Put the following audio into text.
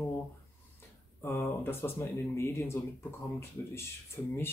Und das, was man in den Medien so mitbekommt, würde ich für mich